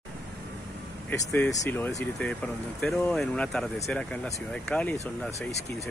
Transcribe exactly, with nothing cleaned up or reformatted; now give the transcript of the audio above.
Este es Siloé City T V para el mundo entero, en un atardecer acá en la ciudad de Cali, son las seis quince.